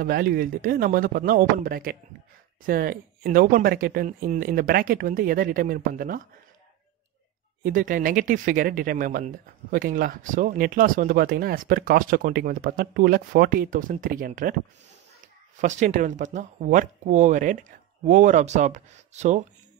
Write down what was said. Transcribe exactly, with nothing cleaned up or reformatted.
Value எழுதிட்டு நம்ம வந்து பார்த்தோன்னா ஓப்பன் ப்ராக்கெட். இந்த ஓப்பன் ப்ராக்கெட் வந்து இந்த இந்த ப்ராக்கெட் வந்து எதை டிட்டர்மைன் பண்ணுதுன்னா இதுக்கு நெகட்டிவ் ஃபிகரை டிட்டர்மைன் பண்ணுது, ஓகேங்களா? So net loss வந்து பார்த்தீங்கன்னா as per cost accounting வந்து பார்த்தீங்கன்னா two lakh forty eight thousand three hundred. First entry வந்து பார்த்தீங்கன்னா work overhead over absorbed. So.